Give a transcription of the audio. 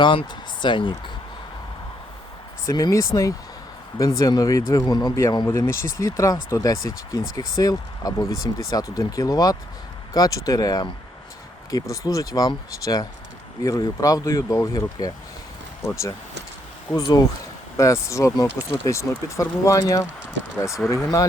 Grand Scenic. Семимісний бензиновий двигун об'ємом 1,6 літра, 110 кінських сил або 81 кВт К4М, який прослужить вам ще вірою правдою довгі роки. Отже, кузов без жодного косметичного підфарбування, весь в оригіналі.